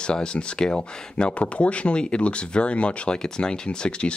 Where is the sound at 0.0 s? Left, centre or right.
Left.